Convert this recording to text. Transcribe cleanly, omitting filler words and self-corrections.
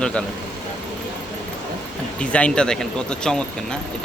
Colour, ডিজাইনটা দেখেন কত চমৎকার না? এটা।